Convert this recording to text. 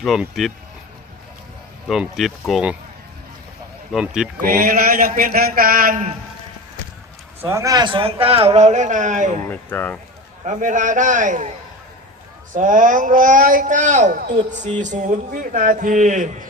ร่มติด ร่มติดกง ร่มติดกง เวลายังเป็นทางการ 2529 เราและนาย ร่มไม่กลาง ทำเวลาได้ 209.40 วินาที